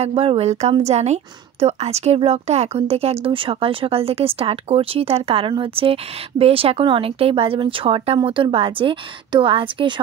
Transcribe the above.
একবার welcome জানাই। তো আজকের ব্লগটা এখন থেকে একদম সকাল সকাল থেকে স্টার্ট করছি, তার কারণ হচ্ছে বেশ এখন অনেকটাই বাজে, মানে 6টা মতন বাজে। তো আজকে।